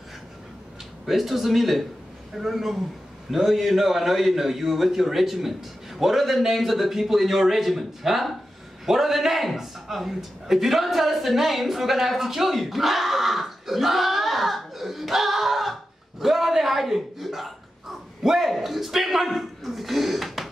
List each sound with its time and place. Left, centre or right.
1.0 s a man's voice: centre